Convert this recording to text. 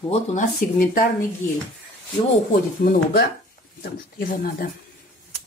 Вот у нас сегментарный гель. Его уходит много, потому что его надо.